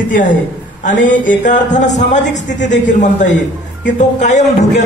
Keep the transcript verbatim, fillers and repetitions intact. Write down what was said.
स्थिती आहे आणि एका अर्थानं सामाजिक स्थिती देखील म्हणता येईल की तो कायम धोक्यात.